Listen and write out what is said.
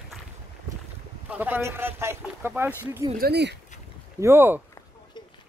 कपाल सिल्की हुन्छ नि यो।